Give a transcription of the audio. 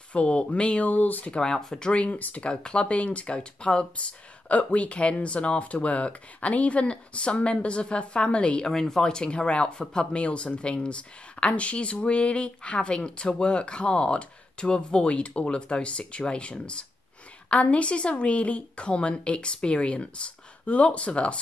for meals, to go out for drinks, to go clubbing, to go to pubs, at weekends and after work. And even some members of her family are inviting her out for pub meals and things. And she's really having to work hard to avoid all of those situations. And this is a really common experience. Lots of us